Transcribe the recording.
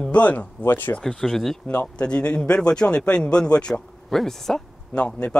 Bonne voiture. C'est ce que j'ai dit. Non, t'as dit une belle voiture n'est pas une bonne voiture. Oui, mais c'est ça. Non, n'est pas.